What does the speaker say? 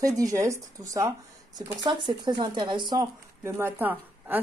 Très digeste, tout ça. C'est pour ça que c'est très intéressant le matin. Un